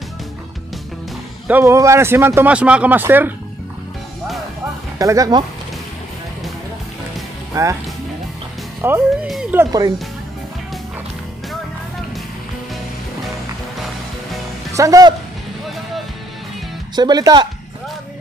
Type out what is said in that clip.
Ito, bumaba na si Man Tomas mga kamaster. Kalagak mo? Ha? Ay, vlog pa rin. Sanggot! Sa balita.